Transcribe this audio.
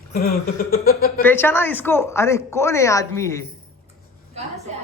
पहचाना इसको? अरे, कौन है आदमी है?